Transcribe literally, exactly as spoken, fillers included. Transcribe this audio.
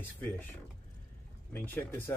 Fish. I mean, check this out.